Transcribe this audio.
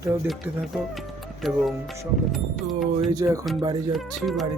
দেখতে থাকো এবং সঙ্গে। তো এই যে এখন বাড়ি যাচ্ছি, বাড়ি।